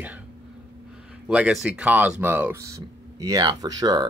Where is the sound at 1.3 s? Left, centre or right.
Centre.